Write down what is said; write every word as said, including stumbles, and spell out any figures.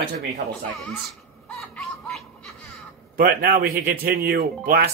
It took me a couple seconds. But now we can continue blasting.